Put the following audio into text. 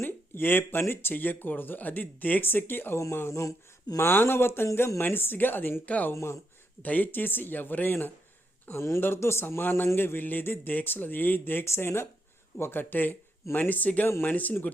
ఏ పని చెయ్యకూడదు. అది దీక్షకి అవమానం, మానవతంగా మనిషిగా అది ఇంకా అవమానం. దయచేసి ఎవరైనా అందరితో సమానంగా వెళ్ళేది దీక్షలు. ఏ దీక్ష అయినా ఒకటే, మనిషిగా మనిషిని.